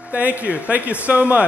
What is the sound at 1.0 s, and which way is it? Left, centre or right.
Music, right.